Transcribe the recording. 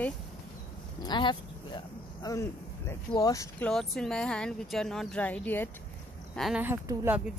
I have like washed clothes in my hand which are not dried yet, and I have two luggage.